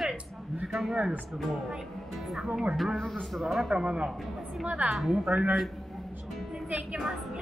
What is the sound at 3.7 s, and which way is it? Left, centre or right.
Speech, centre.